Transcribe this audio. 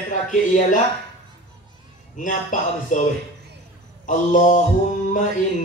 Terakhir ialah ngapa ni so weh. Allahumma.